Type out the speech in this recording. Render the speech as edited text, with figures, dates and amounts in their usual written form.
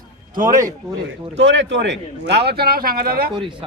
थोरे. तोरे. तोरे. गावाचं नाव सांगा दादा.